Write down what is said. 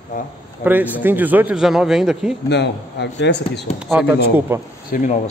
Tá? Você tem 18 e 19 ainda aqui? Não, essa aqui só. Ah, tá, desculpa. Seminova.